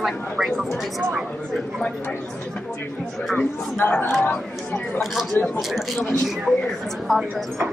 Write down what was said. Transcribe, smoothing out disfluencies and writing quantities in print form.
Like break off a piece of bread. It's part of it.